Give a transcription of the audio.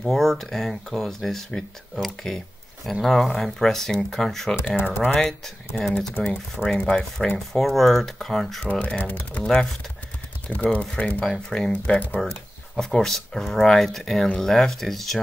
Board and close this with OK. And now I'm pressing Ctrl and right, and it's going frame by frame forward, Ctrl and left to go frame by frame backward. Of course, right and left is